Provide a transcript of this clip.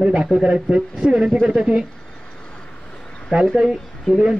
दाखल करायचे. अशी विनंती करतो की कालकाई 11.